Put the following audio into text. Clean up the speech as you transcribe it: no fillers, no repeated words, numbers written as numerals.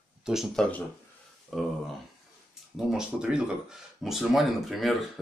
Точно так же, ну, может, кто-то видел, как мусульмане, например,